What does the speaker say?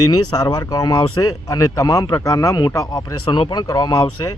સારવાર કરવામાં આવશે અને તમામ પ્રકારના મોટા ઓપરેશનો પણ કરવામાં આવશે.